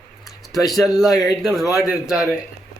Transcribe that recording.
ಸ್ಪೆಷಲ್ಲಾಗಿ ಐಟಮ್ಸ್ ಮಾಡಿರ್ತಾರೆ.